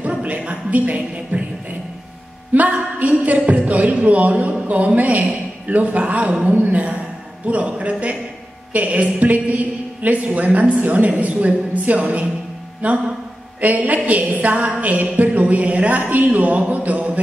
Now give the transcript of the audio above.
Problema, divenne prete, ma interpretò il ruolo come lo fa un burocrate che espleti le sue mansioni, le sue funzioni, no? La Chiesa per lui era il luogo dove